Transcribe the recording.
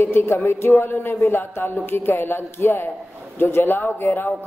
Committee वालों ने भी लाताल्लुकी का ऐलान किया है। जो जलाओ घेराव।